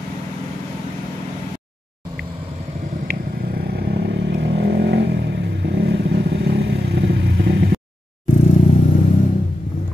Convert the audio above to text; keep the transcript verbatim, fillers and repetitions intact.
(no speech)